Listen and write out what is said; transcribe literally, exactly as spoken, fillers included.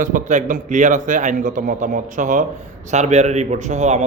কাগজপত্র একদম ক্লিয়ার আছে, আইনগত মতামত সহ, সার্ভেয়ারের রিপোর্ট সহ। আমাদের।